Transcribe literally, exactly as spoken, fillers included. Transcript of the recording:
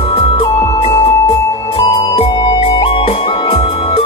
(no speech)